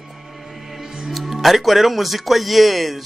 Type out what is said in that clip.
Ariko rero muzi ko Yezu.